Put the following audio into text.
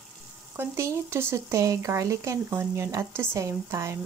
Continue to saute garlic and onion at the same time.